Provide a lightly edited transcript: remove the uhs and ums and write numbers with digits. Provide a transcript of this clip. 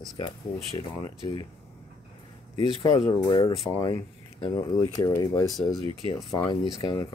It's got cool shit on it too. These cards are rare to find. I don't really care what anybody says. You can't find these kind of